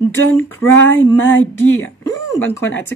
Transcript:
Don't cry, my dear. บางคนอาจจะ